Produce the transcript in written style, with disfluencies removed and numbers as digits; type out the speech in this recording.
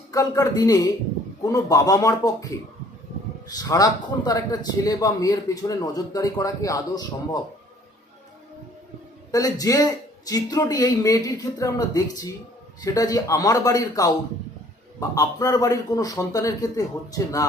আজকালকার দিনে কোনো বাবা মার পক্ষে সারাক্ষণ তার একটা ছেলে বা মেয়ের পেছনে নজরদারি করা কি আদৌ সম্ভব? তাহলে যে চিত্রটি এই মেয়েটির ক্ষেত্রে আমরা দেখছি, সেটা যে আমার বাড়ির কাউর বা আপনার বাড়ির কোনো সন্তানের ক্ষেত্রে হচ্ছে না।